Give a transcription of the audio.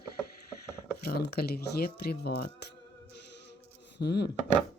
Франк Олів'є Приват.